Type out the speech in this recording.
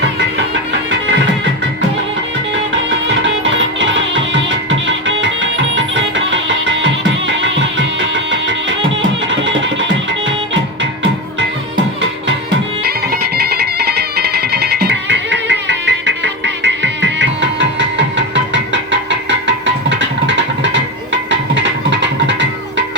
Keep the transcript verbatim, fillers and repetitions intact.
(no speech)